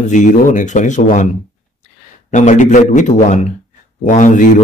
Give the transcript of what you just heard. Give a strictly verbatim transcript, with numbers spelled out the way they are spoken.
zero, next one is one. Now multiply it with one. one zero.